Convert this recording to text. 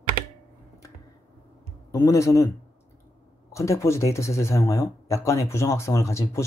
논문에서는 contact pose dataset을 사용하여 약간의 부정확성을 가진 포즈